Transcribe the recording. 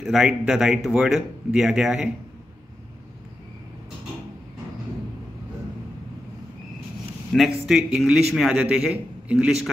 Write the right word दिया गया है। नेक्स्ट इंग्लिश में आ जाते हैं। इंग्लिश का।